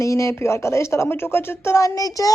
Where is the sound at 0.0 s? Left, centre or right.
Centre.